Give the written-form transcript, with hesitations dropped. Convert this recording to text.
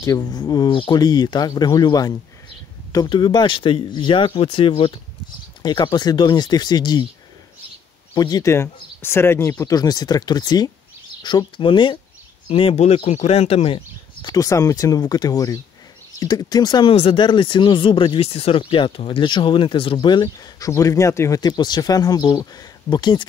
В колії, так, в регулюванні. Тобто ви бачите, як яка послідовність тих всіх дій. Подіти середньої потужності тракторці, щоб вони не були конкурентами в ту саму цінову категорію. І тим самим задерли ціну Зубра 245-го. Для чого вони те зробили? Щоб урівняти його типу з Шифенгом, бо кінські